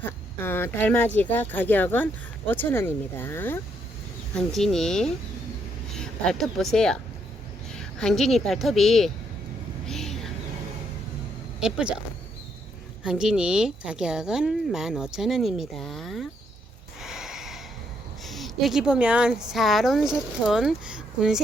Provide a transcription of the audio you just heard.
달맞이가 가격은 5,000원입니다. 황진이 발톱 보세요. 황진이 발톱이 예쁘죠? 황진이 가격은 15,000원입니다. 여기 보면 사론세톤 군세.